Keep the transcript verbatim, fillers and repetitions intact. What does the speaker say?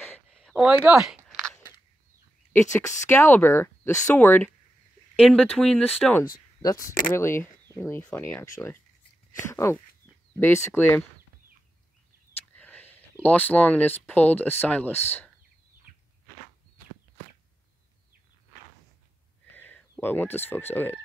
Oh my god. It's Excalibur, the sword, in between the stones. That's really, really funny, actually. Oh, basically, Lost Longinus pulled a Silas. Well, I want this focus. Okay.